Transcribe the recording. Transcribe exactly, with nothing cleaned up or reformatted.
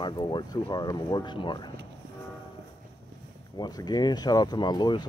Not gonna work too hard. I'm gonna work smart. Once again, shout out to my loyal